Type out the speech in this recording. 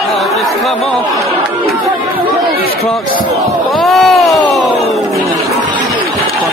Oh, this come off. Clark's. Oh!